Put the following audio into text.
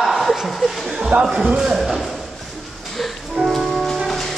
要哭了。